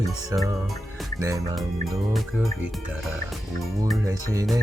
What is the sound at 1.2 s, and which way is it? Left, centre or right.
Speech, centre.